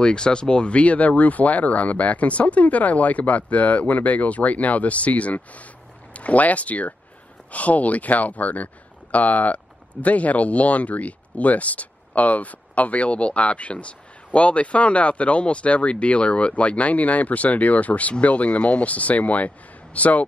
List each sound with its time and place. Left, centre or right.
0.0 s speech: left